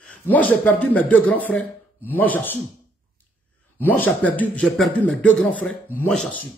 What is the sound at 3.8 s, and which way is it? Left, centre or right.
A man's voice, centre.